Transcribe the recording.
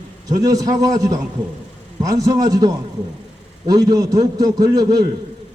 전혀 사과하지도 않고 반성하지도 않고 오히려 더욱더 권력을